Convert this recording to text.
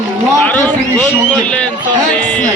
দারুণ গোল করলেন সন্দীপ।